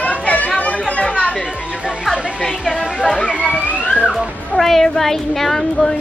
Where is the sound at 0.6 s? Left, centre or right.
Left.